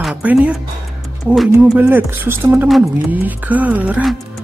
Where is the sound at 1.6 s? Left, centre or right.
Right.